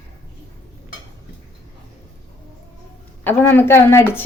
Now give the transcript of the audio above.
അപ്പോൾ നമുക്ക് അതൊന്ന് അടിച്ച്.